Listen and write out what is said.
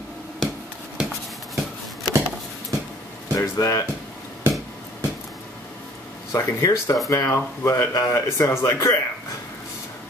There's that. So I can hear stuff now, but it sounds like crap.